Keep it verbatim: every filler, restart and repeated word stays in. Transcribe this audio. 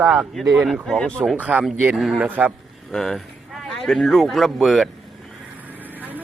ซากเดนของสงครามเย็นนะครับอ่า เป็นลูกระเบิด